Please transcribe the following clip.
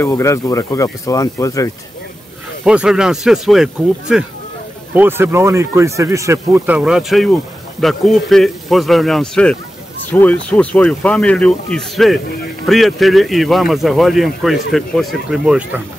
Ovog razgovora koga poselamiti, pozdraviti? Pozdravljam sve svoje kupce, posebno oni koji se više puta vraćaju da kupe. Pozdravljam svu svoju familiju i sve prijatelje i vama zahvaljujem koji ste posjetili moj štand.